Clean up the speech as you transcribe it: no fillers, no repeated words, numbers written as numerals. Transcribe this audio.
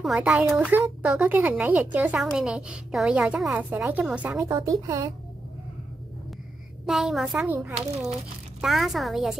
Mỏi tay luôn. Tôi có cái hình nãy giờ chưa xong đây nè. Rồi bây giờ chắc là sẽ lấy cái màu xám ấy tô tiếp ha. Đây màu xám huyền thoại đây nè. Đó, xong rồi bây giờ.